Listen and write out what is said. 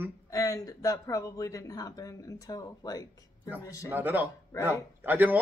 And that probably didn't happen until like your mission. Not at all. Right? No, I didn't want.